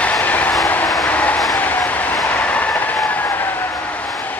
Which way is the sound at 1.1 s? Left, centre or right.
Left.